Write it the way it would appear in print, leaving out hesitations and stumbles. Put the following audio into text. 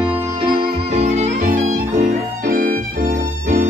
(no speech)